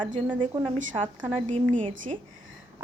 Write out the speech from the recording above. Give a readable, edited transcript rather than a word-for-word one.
তার জন্য দেখুন আমি 7খানা ডিম নিয়েছি।